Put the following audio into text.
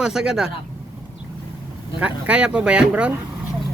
Sagad ah. Kaya pa ba yan, Bron?